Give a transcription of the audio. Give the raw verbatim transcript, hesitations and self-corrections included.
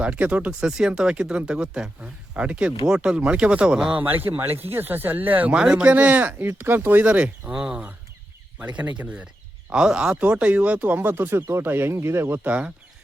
ಅಡಿಕೆ ತೋಟಕ್ಕೆ ಸಸಿ ಅಂತ ಹಾಕಿದ್ರಂತ ಗೊತ್ತಾ? ಅಡಿಕೆ ಗೋಟಲ್ಲಿ ಮೊಳಕೆ ಬರ್ತಾವಲ್ಲ, ಹಾ, ಮೊಳಕೆ ಮೊಳಕೆಗೆ ಸೊಸೆ ಅಲ್ಲೇ. ಮೊಳಕೆನೆ ಇಟ್ಕೊಂತ ಒಯ್ದಾರೆ. ಹಾ, ಮೊಳಕೆನೆ ಹಾಕೊಂಡಿದ್ದಾರೆ. ಆ- ಆ ತೋಟ ಇವತ್ತು ಒಂಬತ್ತು ವರ್ಷದ ತೋಟ ಹೆಂಗಿದೆ ಗೊತ್ತಾ?